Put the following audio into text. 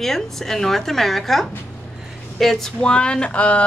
In North America. It's one of